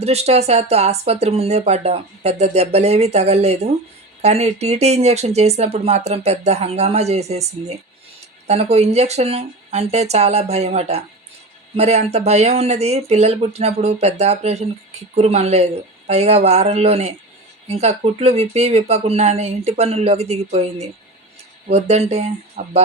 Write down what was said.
అదృష్టవశాత్తు ఆసుపత్రి ముందే పడ్డాం. పెద్ద దెబ్బలేవీ తగల్లేదు. కానీ టీటీ ఇంజెక్షన్ చేసినప్పుడు మాత్రం పెద్ద హంగామా చేసేసింది. తనకు ఇంజెక్షన్ అంటే చాలా భయమట. మరి అంత భయం ఉన్నది పిల్లలు పుట్టినప్పుడు పెద్ద ఆపరేషన్ కిక్కురు మనలేదు. పైగా వారంలోనే. ఇంకా కుట్లు విప్పి విప్పకుండానే ఇంటి పనుల్లోకి దిగిపోయింది. వద్దంటే అబ్బా!